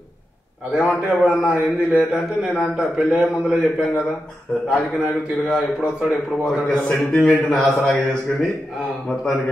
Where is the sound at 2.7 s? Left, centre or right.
Centre.